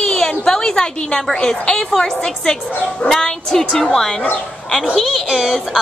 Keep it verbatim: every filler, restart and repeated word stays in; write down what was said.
And Bowie's I D number is A four six six nine two two one, and he is a